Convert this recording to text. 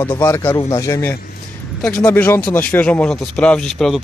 Ładowarka równa ziemię. Także na bieżąco, na świeżo można to sprawdzić. Prawdopodobnie.